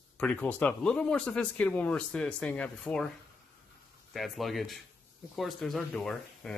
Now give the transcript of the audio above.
Pretty cool stuff. A little more sophisticated than we were staying at before. Dad's luggage. Of course, there's our door.